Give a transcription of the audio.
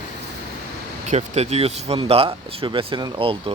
Köfteci Yusuf'un da şubesinin olduğu.